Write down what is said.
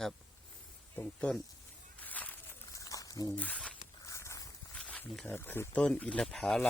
ครับ ตรงต้น นี่ครับคือต้นอินทผลัม